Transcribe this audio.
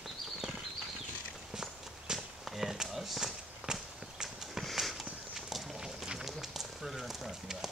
And us. A little further in front.